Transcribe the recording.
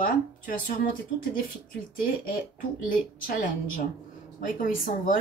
Tu as surmonté toutes les difficultés et tous les challenges. Vous voyez comme ils s'envolent.